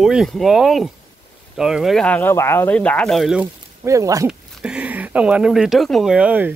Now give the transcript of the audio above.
Ui ngon. Trời, mấy cái hang ở bạ thấy đã đời luôn. Mấy ông anh em đi trước mọi người ơi.